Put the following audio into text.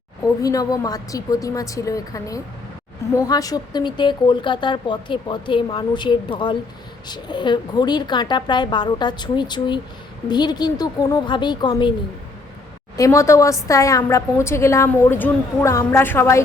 অভিনব মাতৃ প্রতিমা ছিল এখানে। মহাসপ্তমীতে কলকাতার পথে পথে মানুষের ঢল, ঘড়ির কাঁটা প্রায় 12টা ছুঁই ছুঁই, ভিড় কিন্তু কোনোভাবেই কমেনি। এমত অবস্থায় আমরা পৌঁছে গেলাম অর্জুনপুর। আমরা সবাই।